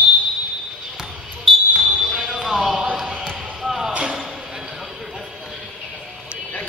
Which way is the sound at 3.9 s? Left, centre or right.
Right.